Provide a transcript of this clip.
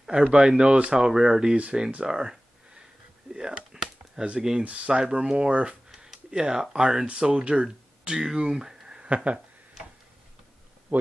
Everybody knows how rare these things are. Yeah. As again, Cybermorph. Yeah, Iron Soldier, Doom. Well,